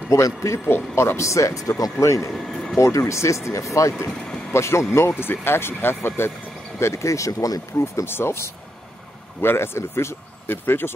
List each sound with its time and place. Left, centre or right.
0.1 s speech: left
0.7 s speech: left
2.3 s speech: centre
2.8 s speech: left